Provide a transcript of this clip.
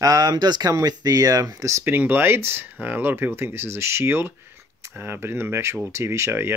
Does come with the spinning blades. A lot of people think this is a shield, but in the actual TV show, he